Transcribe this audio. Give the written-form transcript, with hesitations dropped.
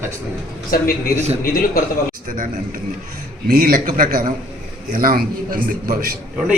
ఖచ్చితంగా. సార్, మీరు నిధుల కొరత వల్ల ఇస్తుందని అంటుంది. మీ లెక్క ప్రకారం ఎలా ఉంటుంది భవిష్యత్? ఏమంటే?